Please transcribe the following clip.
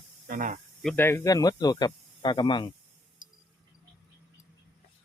นั่นน่ะจุดใดคือกันหมดโลดครับปลากระมัง